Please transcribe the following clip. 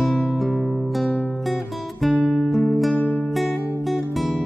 (no speech)